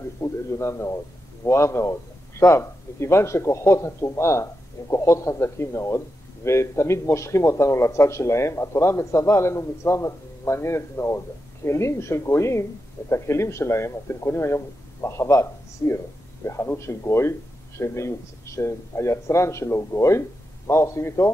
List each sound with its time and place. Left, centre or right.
0.2 s a man's voice: left